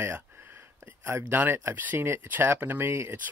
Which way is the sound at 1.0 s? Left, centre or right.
Right.